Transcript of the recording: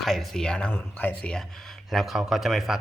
ข่เสียนะผมไข่เสีย แล้วเขาก็จะไม่ฟัก